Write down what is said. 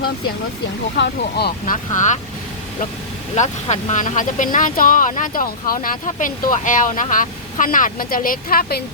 พิ่มเสียงลดเสียงโทรเข้าโทรออกนะคะ แล้วถัดมานะคะจะเป็นหน้าจอของเขานะ ถ้าเป็นตัว L นะคะ ขนาดมันจะเล็กถ้าเป็น